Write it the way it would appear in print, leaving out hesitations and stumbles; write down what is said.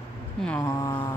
Aww.